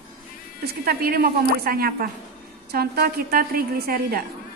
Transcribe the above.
Terus kita pilih mau pemeriksaannya apa. Contoh kita trigliserida.